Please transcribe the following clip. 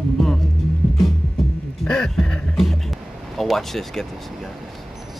Oh, watch this. Get this. You got this.